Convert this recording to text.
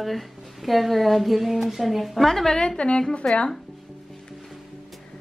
כן, והגילים שאני אף פעם. מה את אומרת? אני רק מפריעה?